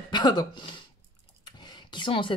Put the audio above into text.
Pardon. Qui sont dans cette